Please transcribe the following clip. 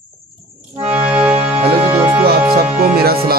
Hello जी दोस्तों, आप सबको मेरा सलाम।